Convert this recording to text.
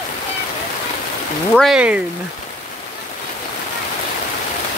Rain.